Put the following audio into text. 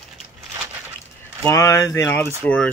Vons and all the stores.